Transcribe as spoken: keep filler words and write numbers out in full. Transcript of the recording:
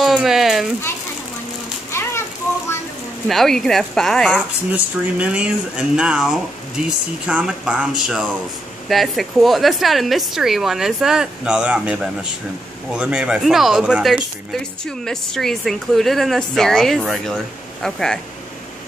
Woman. I kind of Wonder Woman. I don't have four Wonder Woman. Now you can have five. Pops Mystery Minis, and now D C Comic Bombshells. That's a cool. That's not a mystery one, is it? No, they're not made by Mystery. Well, they're made by Funko, but, no, but there's there's two mysteries included in the series. No, that's regular. Okay.